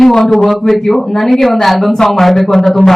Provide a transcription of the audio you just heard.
Want to work with you. ನನಗೆ ಒಂದು album song ಮಾಡಬೇಕು ಅಂತ ತುಂಬಾ.